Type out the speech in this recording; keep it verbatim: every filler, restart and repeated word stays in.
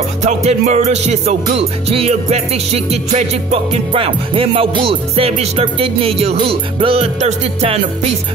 Talk that murder shit so good. Geographic shit get tragic fucking round. In my wood, savage lurking in your hood. Bloodthirsty time to feast.